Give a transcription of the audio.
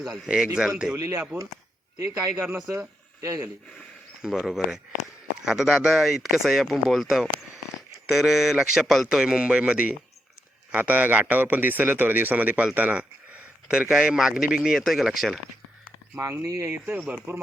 झालते. ती पण एक झालते. ठेवलेली आपण, ते काय करणार ते गेली. बरोबर आहे. आता दादा, इतकंच आहे आपण बोलतो तर लक्ष पलतोय मुंबईमध्ये, आता घाटावर पण दिसेल थोड्या दिवसामध्ये पलताना, तर काय मागणी बिगणी येतोय का लक्षाला? मागणी येते भरपूर.